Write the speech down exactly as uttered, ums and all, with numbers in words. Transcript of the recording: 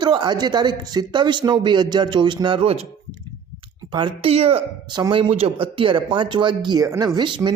મિત્રો, આજે તારીખ સિત્તાવીસ નવ બે હજાર ચોવીસના રોજ ભારતીય સમય મુજબ અત્યારે પાંચ વાગ્યે અને વીસ મિનિટ.